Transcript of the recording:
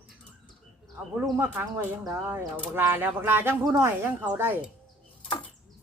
เอาผู้ลุงมาขังไว้ยังได้ เอาบักลาแล้วบักลาจังผู้น้อยยังเขาได้